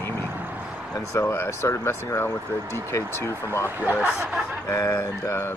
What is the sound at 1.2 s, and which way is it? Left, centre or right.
Speech, left.